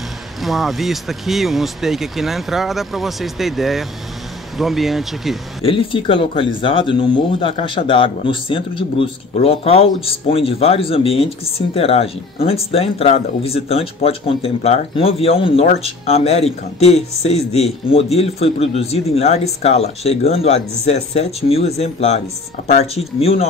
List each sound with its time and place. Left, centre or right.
0.4 s speech: centre
5.7 s speech: centre